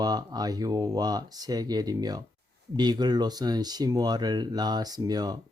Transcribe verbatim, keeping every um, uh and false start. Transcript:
아히오와 세겔이며 미글롯은 시므아를 낳았으며.